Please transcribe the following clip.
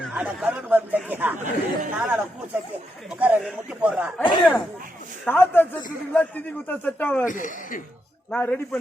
அட கருடு பருப்பு சட்டியா? நானாட பூ சட்டி. உட்கார, நீ முட்டி போடுறா. ஐயா, தாத்தா செத்துதுங்களா? திதி குத்தா செட் ஆகாது. நான் ரெடி.